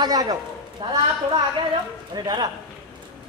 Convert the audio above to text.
आगे आ जाओ। दादा, आप थोड़ा आगे आ जाओ। अरे दादा।